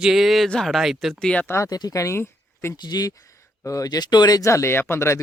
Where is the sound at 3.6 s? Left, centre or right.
Left.